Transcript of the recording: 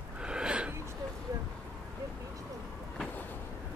Кирпич там сюда. Кирпич там.